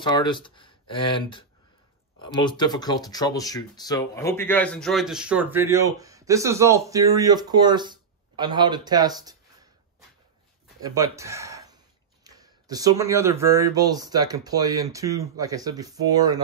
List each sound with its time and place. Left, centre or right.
0.0 s speech: centre
10.8 s speech: centre